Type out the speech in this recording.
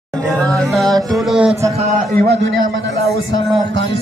د ټولو څخه یوه دنیا مننه. اوس هم قاري.